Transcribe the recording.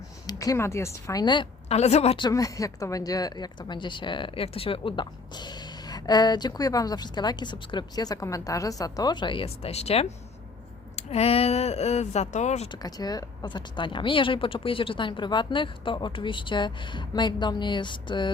Klimat jest fajny, ale zobaczymy, jak to się uda. Dziękuję Wam za wszystkie lajki, subskrypcje, za komentarze, za to, że jesteście, za to, że czekacie za czytaniami. Jeżeli potrzebujecie czytań prywatnych, to oczywiście mail do mnie jest.